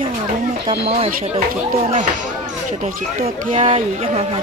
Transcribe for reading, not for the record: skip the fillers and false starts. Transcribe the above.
Yog muaj muaj kab mob sawv daws tsis tuaj na, sawv daws tsis tuaj thiab yus yeej ho hais.